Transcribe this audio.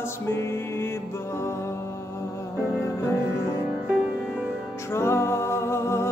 Me by. Trust.